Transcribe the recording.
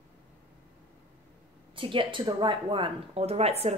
To get to the right one or the right set